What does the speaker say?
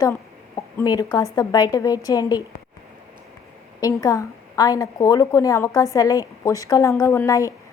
మీరు కాస్త బయట వెయిట్ చేయండి. ఇంకా ఆయన కోలుకునే అవకాశాలే పుష్కలంగా ఉన్నాయి.